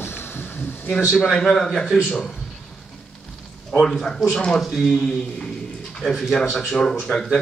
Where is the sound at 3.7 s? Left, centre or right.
Centre.